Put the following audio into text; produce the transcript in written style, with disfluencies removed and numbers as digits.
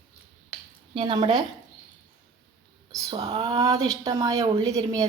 ഇനി നമ്മുടെ സ്വാദിഷ്ടമായ ഉള്ളി തിരുമ്മിയത്.